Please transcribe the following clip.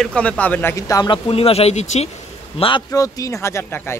এরকমে পাবেন না, কিন্তু আমরা পূর্ণিমা শাড়ি দিচ্ছি মাত্র 3000 টাকায়।